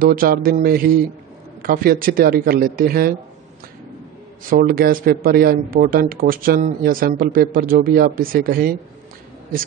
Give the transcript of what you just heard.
2-4 दिन में ही काफ़ी अच्छी तैयारी कर लेते हैं। Sold gas paper या इम्पोर्टेंट क्वेश्चन या सैम्पल पेपर जो भी आप इसे कहें। इस।